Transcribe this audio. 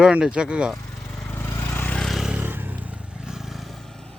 చూడండి చక్కగా.